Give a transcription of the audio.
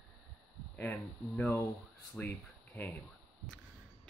And no sleep came.